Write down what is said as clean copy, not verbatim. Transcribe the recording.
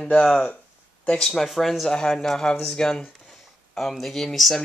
And thanks to my friends, I now have this gun. They gave me 70.